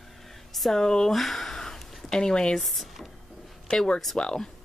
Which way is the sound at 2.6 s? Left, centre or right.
Centre.